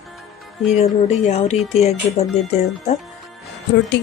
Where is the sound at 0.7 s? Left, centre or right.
Centre.